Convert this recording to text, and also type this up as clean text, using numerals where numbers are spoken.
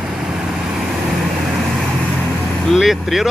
Letreiro.